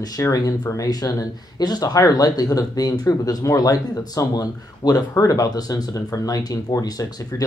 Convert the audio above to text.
Sharing information, and it's just a higher likelihood of being true because it's more likely that someone would have heard about this incident from 1946 if you're